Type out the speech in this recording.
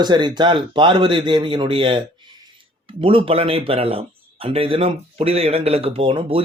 உபசரித்தால் பார்வதி தேவியினுடைய முழு பலனை பெறலாம். அன்றைய தினம் புனித இடங்களுக்கு போகணும். பூஜை.